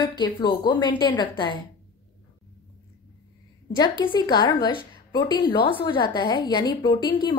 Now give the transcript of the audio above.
के फ्लो को मेंटेन रखता है। जब किसी कारणवश प्रोटीन लॉस हो जाता है, यानी प्रोटीन की